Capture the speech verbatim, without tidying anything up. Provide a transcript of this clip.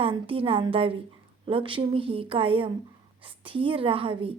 शांती नांदावी, लक्ष्मी ही कायम स्थिर राहावी.